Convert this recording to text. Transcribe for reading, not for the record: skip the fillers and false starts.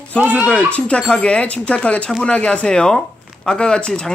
선수들 침착하게, 침착하게 차분하게 하세요. 아까 같이.